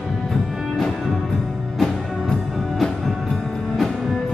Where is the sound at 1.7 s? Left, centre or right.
Centre.